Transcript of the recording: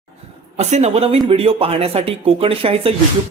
असे नवनवीन व्हिडिओ पाहण्यासाठी कोकणशाहीचं यूट्यूब.